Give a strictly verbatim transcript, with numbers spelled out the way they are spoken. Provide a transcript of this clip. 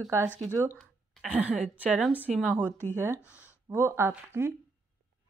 विकास की जो चरम सीमा होती है वो आपकी।